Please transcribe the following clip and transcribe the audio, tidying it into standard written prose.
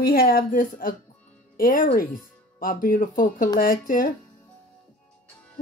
We have this Aries, my beautiful collective.